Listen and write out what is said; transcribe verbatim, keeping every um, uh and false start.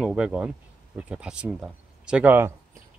오백 원 이렇게 받습니다. 제가.